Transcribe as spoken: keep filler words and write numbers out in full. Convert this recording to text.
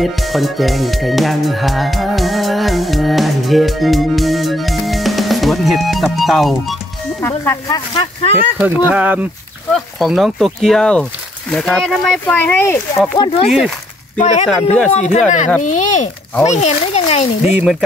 เห็ดคอนแจงก็ยังหา เห็ด สวนเห็ดตับเต่า คักคักคักคัก เห็ดเพิ่งทาม ของน้องโตเกียวนะครับ ทำไมปล่อยให้ ออกทุกปี ปีละสามเทื่อสี่เทื่อนะครับ ไม่เห็นหรือยังไงนี่ ดีเหมือนกัน